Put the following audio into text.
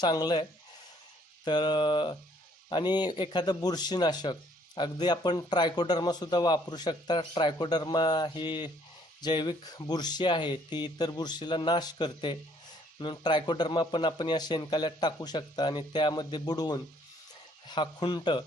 चांगलं आहे. तर आणि एखादं बुरशीनाशक, अगदी आपण ट्रायकोडर्मासुद्धा वापरू शकता. ट्रायकोडर्मा ही जैविक बुरशी आहे, ती इतर बुरशीला नाश करते, म्हणून ट्रायकोडर्मा पण आपण या शेणकाल्यात टाकू शकता आणि त्यामध्ये बुडवून हा खुंट.